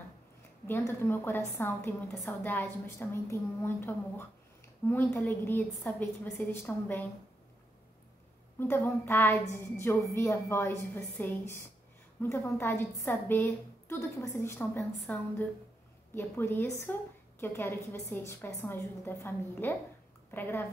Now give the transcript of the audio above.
Dentro do meu coração tem muita saudade, mas também tem muito amor, muita alegria de saber que vocês estão bem. Muita vontade de ouvir a voz de vocês, muita vontade de saber tudo o que vocês estão pensando. E é por isso que eu quero que vocês peçam ajuda da família para gravar.